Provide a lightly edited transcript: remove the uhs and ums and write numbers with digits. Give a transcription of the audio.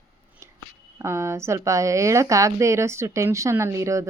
ಸ್ವಲ್ಪ ಹೇಳೋಕ್ಕಾಗದೇ ಇರೋಷ್ಟು ಟೆನ್ಷನಲ್ಲಿ ಇರೋದು.